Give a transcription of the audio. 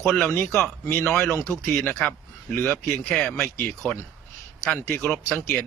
คนเหล่านี้ก็มีน้อยลงทุกทีนะครับ เหลือเพียงแค่ไม่กี่คน ท่านที่เคารพสังเกต